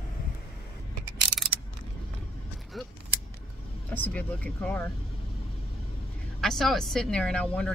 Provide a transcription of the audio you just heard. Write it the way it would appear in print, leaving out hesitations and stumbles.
Oop. That's a good looking car. I saw it sitting there and I wondered